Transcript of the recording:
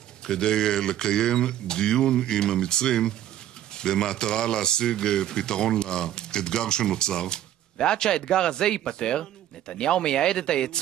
כדי לקיים דיון עם המצרים במטרה להשיג פתרון לאתגר שנוצר. ועד שהאתגר הזה ייפתר, נתניהו מייעד את הייצוא.